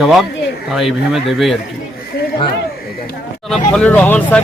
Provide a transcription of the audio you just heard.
জবাব তারা ইভিএমে দেবেই আর কি। খলিলুর রহমান সাহেব।